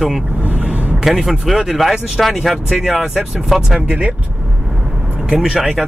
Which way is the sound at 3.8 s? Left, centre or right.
Right.